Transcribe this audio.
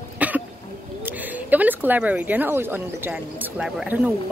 Even the school library, they're not always on in the gen school library. I don't know.